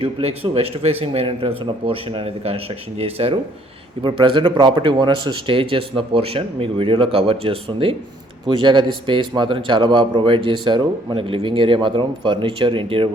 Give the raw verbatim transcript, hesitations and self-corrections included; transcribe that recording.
Duplex west facing main entrance ఉన్న portion అనేది construction చేశారు. ఇప్పుడు present property owners stay చేస్తున్న పోర్షన్ మీకు వీడియోలో కవర్ చేస్తుంది. పూజా గది స్పేస్ మాత్రం చాలా బాగా ప్రొవైడ్ చేశారు. మనకి లివింగ్ ఏరియా మాత్రం ఫర్నిచర్, ఇంటీరియర్.